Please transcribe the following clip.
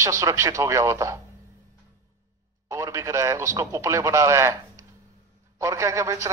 सुरक्षित हो गया होता। और बिक रहा है, उसको उपले बना रहे हैं और क्या क्या बेच रहे।